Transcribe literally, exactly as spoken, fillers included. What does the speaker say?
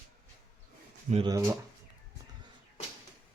Mirror.